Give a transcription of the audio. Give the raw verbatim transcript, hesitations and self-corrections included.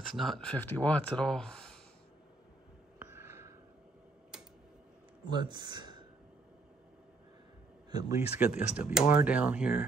It's not fifty watts at all. Let's at least get the S W R down here.